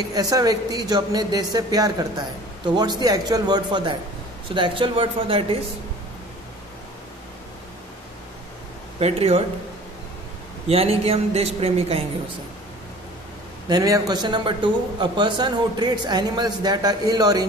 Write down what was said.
एक ऐसा व्यक्ति जो अपने देश से प्यार करता है। तो what's the actual word for that? So the actual word for that is patriot, यानी कि हम देश प्रेमी कहेंगे उसे। Then we have question number 2, a person who treats animals that are ill or